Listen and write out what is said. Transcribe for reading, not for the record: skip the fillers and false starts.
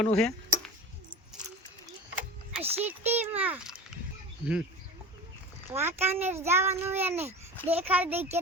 છે. સિટીમાં. વાંકાનેર જવાનું એને દેખાડ દે.